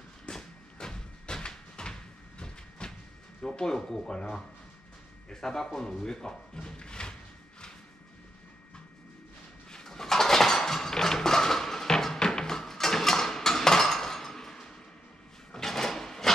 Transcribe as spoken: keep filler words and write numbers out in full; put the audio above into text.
どこへ置こうかな。餌箱の上か。